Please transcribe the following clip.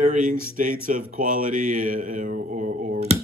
Varying states of quality or